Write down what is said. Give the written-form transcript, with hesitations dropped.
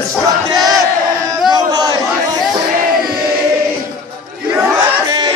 Destructive. Nobody likes me.